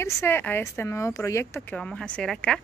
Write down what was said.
A este nuevo proyecto que vamos a hacer acá.